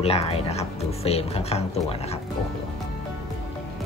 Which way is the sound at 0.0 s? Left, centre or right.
Centre.